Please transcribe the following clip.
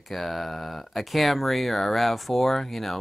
A Camry or a RAV4, you know,